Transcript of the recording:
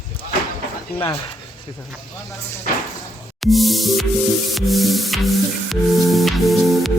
Nah.